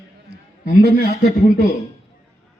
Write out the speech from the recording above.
అందరినీ ఆకట్టుకుంటూ.